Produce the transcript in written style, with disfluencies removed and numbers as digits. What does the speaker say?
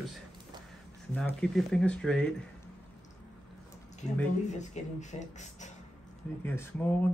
So now keep your finger straight. Can't believe it's getting fixed. Making a small